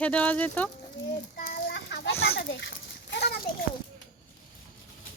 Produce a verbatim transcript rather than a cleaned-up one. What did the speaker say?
দেওয়া যেত।